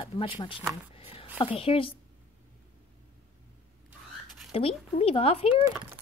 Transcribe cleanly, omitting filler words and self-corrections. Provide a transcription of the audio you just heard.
Much, much name. Okay, here's... Did we leave off here?